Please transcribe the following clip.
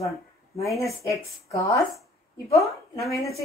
1 minus x cos. இப்போ நம்ம என்ன?